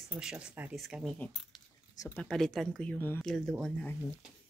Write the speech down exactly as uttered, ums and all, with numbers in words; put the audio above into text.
Social studies kami. So, papalitan ko yung skill doon na ano.